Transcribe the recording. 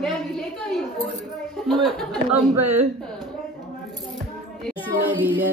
अम्बल।